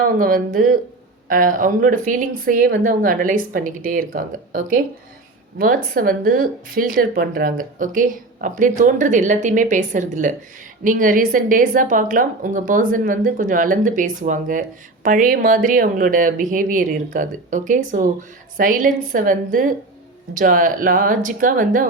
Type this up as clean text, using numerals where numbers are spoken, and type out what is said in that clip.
அவங்க வந்து அவங்களோட ஃபீலிங்ஸையே வந்து அவங்க அனலைஸ் பண்ணிக்கிட்டே இருக்காங்க. ஓகே, வேர்ட்ஸை வந்து ஃபில்டர் பண்ணுறாங்க. ஓகே, அப்படியே தோன்றது எல்லாத்தையுமே பேசுறதில்ல. நீங்கள் ரீசெண்ட் டேஸாக பார்க்கலாம், உங்கள் பர்சன் வந்து கொஞ்சம் அளந்து பேசுவாங்க. பழைய மாதிரி அவங்களோட பிஹேவியர் இருக்காது. ஓகே, ஸோ சைலன்ஸை வந்து லாஜிக்காக வந்து.